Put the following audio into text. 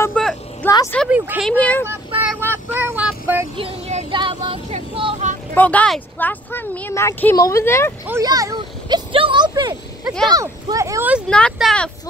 Remember last time we came here? Whopper, Whopper, Whopper, Junior, double, triple, Whopper. Bro, guys, last time me and Matt came over there. Oh yeah, it's still open. Let's go. But it was not that full.